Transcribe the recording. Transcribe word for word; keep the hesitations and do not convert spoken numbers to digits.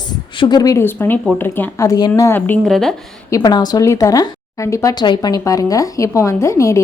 Sugar beat use பண்ணி போட்டிருக்கேன். அது என்ன அப்படிங்கிறத இப்போ நான் சொல்லித்தரேன். கண்டிப்பாக ட்ரை பண்ணி பாருங்கள். இப்போ வந்து நீடில்.